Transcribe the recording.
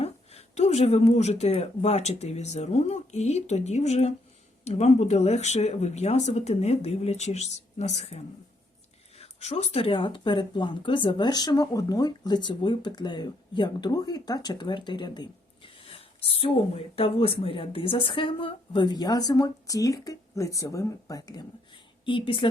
То вже ви можете бачити візерунок, і тоді вже вам буде легше вив'язувати, не дивлячись на схему. Шостий ряд перед планкою завершимо одною лицьовою петлею, як другий та четвертий ряди. Сьомий та восьмий ряди за схемою вив'язуємо тільки лицьовими петлями. І після